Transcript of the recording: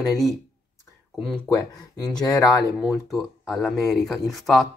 Lì. Comunque in generale molto all'America. Il fatto.